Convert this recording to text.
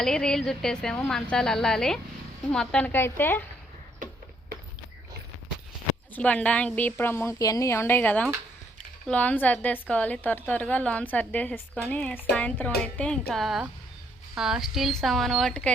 Reel చుట్టేసాము, మంచాలు అల్లాలి. మొత్తానికైతే బండ బీప్రమ్ము ఇవన్నీ ఉన్నాయి కదా, లోన్ సర్దేసుకోవాలి త్వర త్వరగా. లోన్ సర్దేసేసుకొని సాయంత్రం అయితే ఇంకా స్టీల్ సామాను వాటికి.